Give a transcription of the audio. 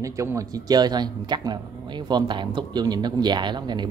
Nói chung là chỉ chơi thôi, mình cắt nè, mấy cái phôm tàn mình thúc vô nhìn nó cũng dài lắm. Cái này.